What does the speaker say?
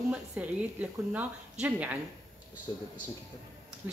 سعيد لكنا جميعا. أستاذ، الاسم كيف؟